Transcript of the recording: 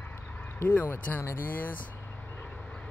You know what time it is.